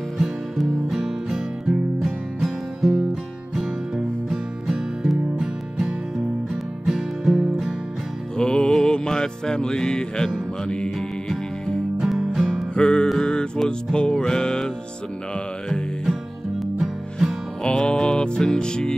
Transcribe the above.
Though my family had money, hers was poor as the night. Often she